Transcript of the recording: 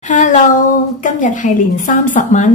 Hello，今日係年30晚。